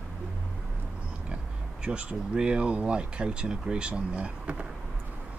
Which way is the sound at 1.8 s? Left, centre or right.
Right.